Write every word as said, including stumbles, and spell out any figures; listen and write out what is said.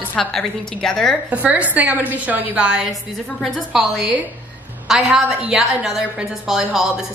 Just have everything together. The first thing I'm gonna be showing you guys, these are from Princess Polly. I have yet another Princess Polly haul. This is